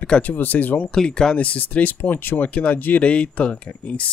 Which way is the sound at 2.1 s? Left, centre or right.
Left.